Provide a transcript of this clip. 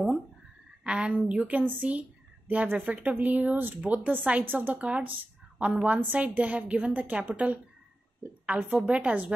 And you can see they have effectively used both the sides of the cards. On one side they have given the capital alphabet as well.